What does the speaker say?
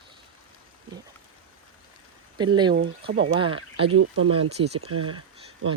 เนี่ย เป็นเร็วเขาบอกว่าอายุประมาณ45วัน